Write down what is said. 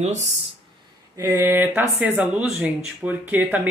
Tá acesa a luz, gente, porque tá